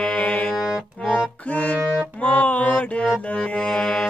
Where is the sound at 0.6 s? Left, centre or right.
Centre.